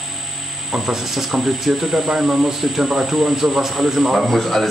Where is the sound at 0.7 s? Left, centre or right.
Centre.